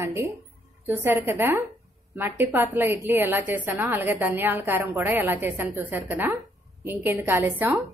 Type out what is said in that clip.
అండి. చూసారు కదా మట్టి పాత్రలో ఇడ్లీ ఎలా చేశానో, అలాగే ధనియాల కారం కూడా ఎలా చేశానో చూసారు కదా. ఇంకెందుకు ఆలస్యం.